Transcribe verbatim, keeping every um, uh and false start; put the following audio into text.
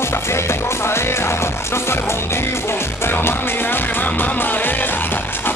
Gusta fiesta y gozadera. No soy Home Depot, pero mami, dame más mamadera.